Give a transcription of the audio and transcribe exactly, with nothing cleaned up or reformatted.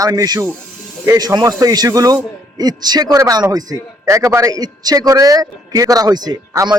Issue, এই সমস্ত ইস্যুগুলো ইচ্ছে করে বানানো হয়েছে, একেবারে ইচ্ছে করে ক্রিয়েট করা হয়েছে। আমার।